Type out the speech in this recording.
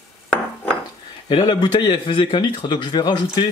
Et là, la bouteille, elle faisait qu'un litre, donc je vais rajouter.